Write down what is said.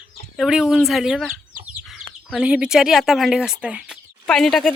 एवढी ऊन झाली आहे बा. आणि हे बिचारी आता भांडे घासताय, पाणी टाकत.